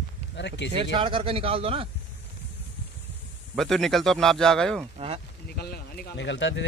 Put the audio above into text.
अरे किसी छेड़छाड़ करके निकाल दो ना। बस तू निकल तो अपना आप जा गए हो। निकलता।